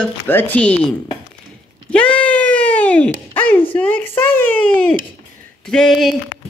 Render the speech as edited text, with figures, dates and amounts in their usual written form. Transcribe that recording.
13. Yay! I'm so excited! Today,